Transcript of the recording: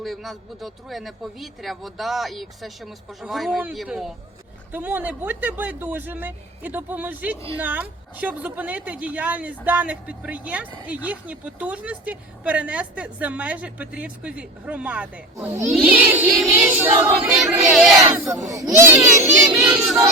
У нас буде отруєне повітря, вода і все, що ми споживаємо і Ґрунт. п'ємо. Тому не будьте байдужими і допоможіть нам, щоб зупинити діяльність даних підприємств і їхні потужності перенести за межі Петрівської громади. Ні хімічному підприємству! Ні хімічному!